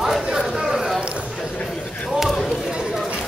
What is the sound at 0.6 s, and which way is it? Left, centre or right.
Clip-clop, centre.